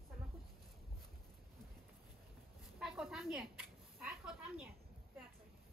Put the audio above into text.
Samochód. Pako, tam nie. Pako, tam nie. Wracaj.